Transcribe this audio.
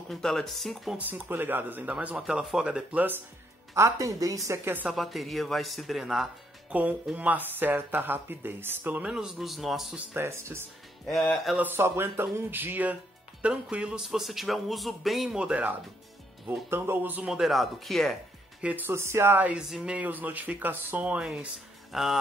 Com tela de 5.5 polegadas, ainda mais uma tela Full HD Plus, a tendência é que essa bateria vai se drenar com uma certa rapidez. Pelo menos nos nossos testes, ela só aguenta um dia tranquilo se você tiver um uso bem moderado. Voltando ao uso moderado, que é redes sociais, e-mails, notificações,